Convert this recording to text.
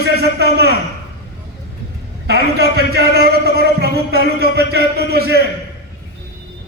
સત્તામાં. તાલુકા પંચાયત આવે તો તમારો પ્રમુખ તાલુકા પંચાયતનો જોશે.